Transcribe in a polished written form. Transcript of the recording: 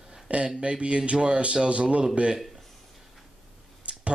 And maybe enjoy ourselves a little bit.